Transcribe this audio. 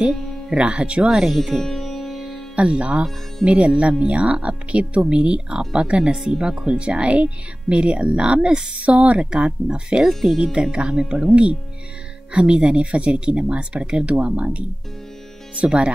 राह जो आ रहे थे। अल्लाह मेरे अल्लाह मियाँ, अब के तो मेरी आपा का नसीबा खुल जाए। मेरे अल्लाह, मैं 100 रकात नफिल तेरी दरगाह में पढ़ूंगी। हमीदा ने फजर की नमाज पढ़कर दुआ मांगी। सुबह।